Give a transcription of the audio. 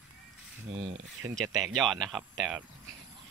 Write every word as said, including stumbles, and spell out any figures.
นี่เพิ่งจะแตกยอดนะครับ แต่